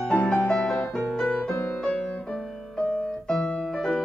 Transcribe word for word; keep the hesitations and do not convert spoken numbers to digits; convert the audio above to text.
(no speech)